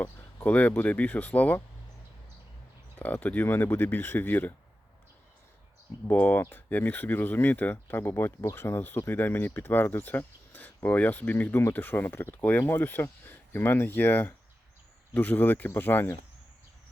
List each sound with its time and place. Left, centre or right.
0.4 s speech: left
3.0 s speech: left
6.1 s speech: left